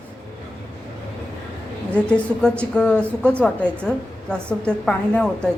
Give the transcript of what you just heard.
म्हणजे ते सुकंच वाटायचं, जास्त त्यात पाणी नाही ओतायचं.